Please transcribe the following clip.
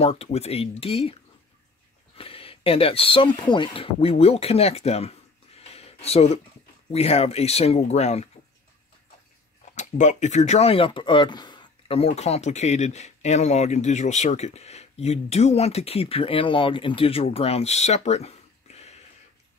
Marked with a D. And at some point, we will connect them so that we have a single ground. But if you're drawing up a more complicated analog and digital circuit, you do want to keep your analog and digital ground separate.